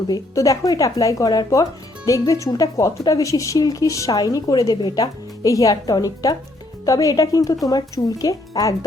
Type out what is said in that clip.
তো দেখো, এটা অ্যাপ্লাই করার পর দেখবে চুলটা কতটা বেশি সিল্কি শাইনি করে দেবে এটা, এই হেয়ার টনিকটা। তবে এটা কিন্তু তোমার চুলকে একদম।